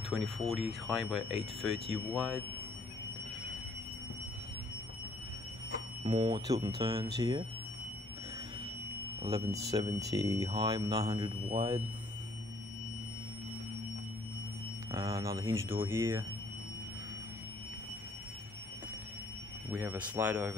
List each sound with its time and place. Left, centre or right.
0.1 s speech: centre
1.3 s speech: left
2.1 s speech: centre
6.0 s speech: centre
9.2 s speech: centre
14.9 s speech: centre
19.7 s speech: centre